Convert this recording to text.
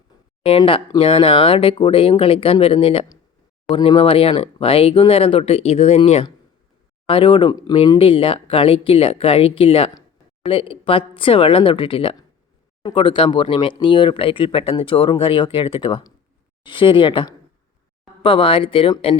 വേണ്ട, ഞാൻ ആരുടെ കൂടെയും കളിക്കാൻ വരുന്നില്ല. പൂർണിമ പറയാണ്, വൈകുന്നേരം തൊട്ട് ഇത് തന്നെയാ. ആരോടും മിണ്ടില്ല, കളിക്കില്ല, കഴിക്കില്ല. അവള് പച്ച വെള്ളം തൊട്ടിട്ടില്ല. കൊടുക്കാം പൂർണിമ, നീ ഒരു പ്ലേറ്റിൽ പെട്ടെന്ന് ചോറും കറിയൊക്കെ എടുത്തിട്ട് വാ. ശരി ഏട്ടാ, അപ്പ വാരിത്തരും. എന്റെ.